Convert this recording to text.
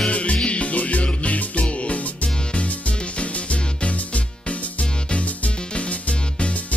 Querido yernito.